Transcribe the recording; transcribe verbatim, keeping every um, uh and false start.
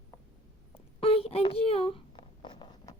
Ay acıyor.